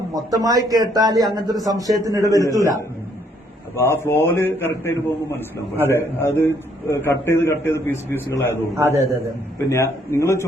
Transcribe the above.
മൊത്തമായി കേട്ടാൽ അങ്ങനത്തെ ഒരു സംശയത്തിന് ഇടവരുത്തൂല. അപ്പൊ ആ ഫ്ലോയില് കറക്റ്റ് ആയിട്ട് പോകുമ്പോൾ മനസ്സിലാവും. പക്ഷെ അത് കട്ട് ചെയ്ത് കട്ട് ചെയ്ത് പീസ് പീസുകളായതുകൊണ്ട് അതെ അതെ അതെ പിന്നെ നിങ്ങൾ.